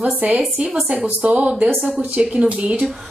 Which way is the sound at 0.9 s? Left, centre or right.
Right.